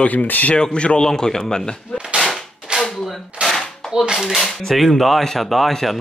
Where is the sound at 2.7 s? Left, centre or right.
Right.